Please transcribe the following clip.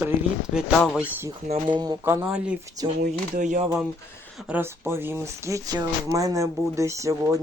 Привіт, вітаю вас всіх на моєму каналі. В цьому відео я вам розповім, скільки в мене буде сьогодні.